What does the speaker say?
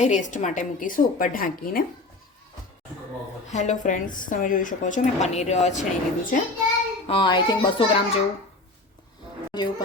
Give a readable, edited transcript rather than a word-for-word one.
Rest માટે મૂકીશું ઉપર ઢાંકીને. હેલો ફ્રેન્ડ્સ, તમે જોઈ શકો છો, મેં પનીર છીણી લીધું છે. I think 200 ગ્રામ જેવું.